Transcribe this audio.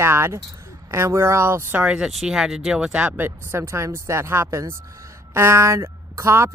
And we're all sorry that she had to deal with that, but sometimes that happens. And copper.